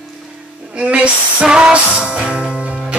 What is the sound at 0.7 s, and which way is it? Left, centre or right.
Music, right.